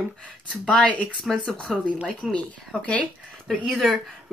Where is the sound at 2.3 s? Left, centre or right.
Left.